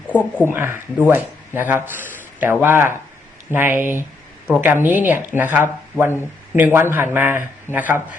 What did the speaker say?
ควบคุมอาหารด้วยนะครับ แต่ว่าในโปรแกรมนี้เนี่ยนะครับวันหนึ่งวันผ่านมานะครับ